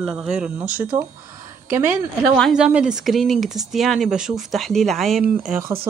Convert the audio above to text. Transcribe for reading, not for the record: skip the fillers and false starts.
الغير النشطة. كمان لو عايز اعمل screening test، يعني بشوف تحليل عام خاصة.